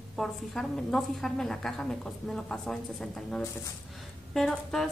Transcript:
Por fijarme, no fijarme en la caja, me lo pasó en 69 pesos. Pero todo